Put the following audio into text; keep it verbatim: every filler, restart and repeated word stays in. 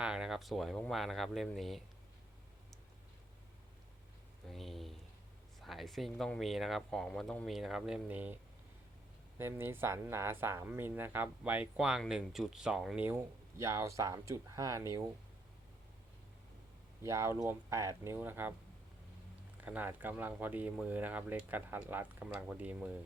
ากนะครับ สวยมากๆนะครับ เล่มนี้ นี่ สายซิ่งต้องมีนะครับ ของมันต้องมีนะครับ เล่มนี้ เล่มนี้สันหนา สาม มิลนะครับ ใบกว้าง หนึ่งจุดสอง นิ้ว ยาว สามจุดห้า นิ้ว ยาวรวม แปด นิ้วนะครับ ขนาดกำลังพอดีมือนะครับ เล็กกระทัดรัดกำลังพอดีมือ